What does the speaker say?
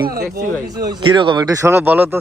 কিরকম একটু শোনো, বলো তো।